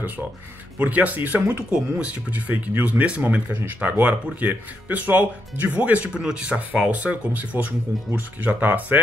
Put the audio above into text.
Pessoal? Porque assim, isso é muito comum, esse tipo de fake news, nesse momento que a gente está agora, porque o pessoal divulga esse tipo de notícia falsa, como se fosse um concurso que já está certo.